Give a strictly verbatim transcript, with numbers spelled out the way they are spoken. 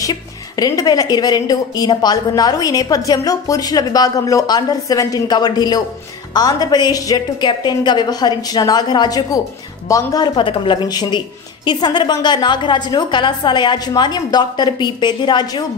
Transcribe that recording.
రెండు వేల ఇరవై రెండు ఈయన పాల్గొన్నారు. ఈ నేపథ్యంలో పురుషుల విభాగంలో అండర్ సెవెంటీన్ కబడ్డీలో ఆంధ్రప్రదేశ్ జట్టు కెప్టెన్ గా వ్యవహరించిన నాగరాజుకు బంగారు పతకం లభించింది. ఈ సందర్భంగా నాగరాజును కళాశాల యాజమాన్యం డాక్టర్ పి పెద్దిరాజు.